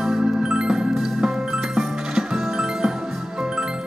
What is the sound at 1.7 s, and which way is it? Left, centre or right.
Music, centre.